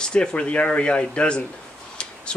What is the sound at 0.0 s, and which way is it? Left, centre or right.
Speech, centre.